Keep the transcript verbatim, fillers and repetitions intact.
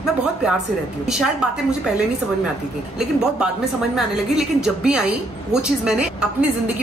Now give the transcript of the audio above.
मैं बहुत प्यार से रहती हूँ। शायद बातें मुझे पहले नहीं समझ में आती थी, लेकिन बहुत बाद में समझ में आने लगी। लेकिन जब भी आई वो चीज मैंने अपनी जिंदगी।